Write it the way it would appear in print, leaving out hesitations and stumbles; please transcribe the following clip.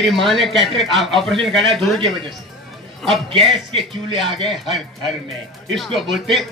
मेरी माँ ने कैटरेक्ट ऑपरेशन कराया धुएं की वजह से। अब गैस के चूल्हे आ गए हर घर में, इसको बोलते।